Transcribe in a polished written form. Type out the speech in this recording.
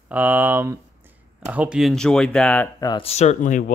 I hope you enjoyed that. It certainly